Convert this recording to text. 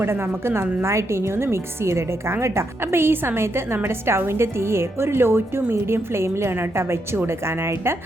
കൂടെ നമുക്ക് നന്നായിട്ട് ഇനി ഒന്ന് മിക്സ് ചെയ്തെടുക്കാം കേട്ടോ. അപ്പോൾ ഈ സമയത്ത് നമ്മുടെ സ്റ്റൗവിന്റെ തീയെ ഒരു law to medium ഫ്ലെയിമിൽ വേണം കേട്ടോ വെച്ച് കൊടുക്കാനായിട്ട്.